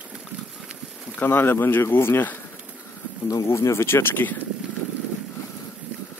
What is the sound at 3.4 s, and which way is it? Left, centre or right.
Speech, left.